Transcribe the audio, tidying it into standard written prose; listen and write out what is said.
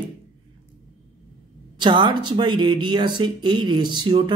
Charge by রেডিয়াসের এই রেশিওটা।